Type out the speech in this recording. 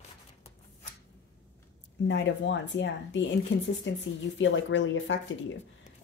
Knight of Wands, yeah. The inconsistency you feel like really affected you.